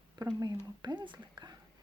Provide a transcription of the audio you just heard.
Промиємо пензлика.